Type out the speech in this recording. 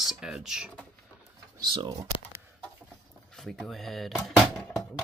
Edge. So if we go ahead,